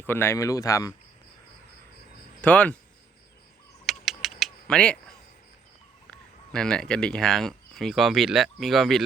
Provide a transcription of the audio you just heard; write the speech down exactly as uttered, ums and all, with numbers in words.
คนไหนไม่รู้ทำ โทน มานี่ นั่นแหละกระดิกหางมีความผิดแล้วมีความผิด